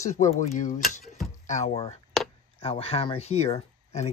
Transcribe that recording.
This is where we'll use our hammer here. And